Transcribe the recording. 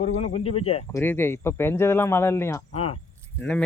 குந்தி போச்சே. புரியுது. இப்போ பெஞ்சதெல்லாம் மழை இல்லையா? ஆ. இன்னும்.